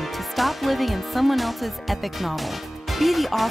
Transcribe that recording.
To stop living in someone else's epic novel. Be the author.